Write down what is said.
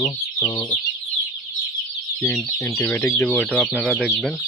তো কি অ্যান্টিবায়োটিক দেবো ওইটাও আপনারা দেখবেন।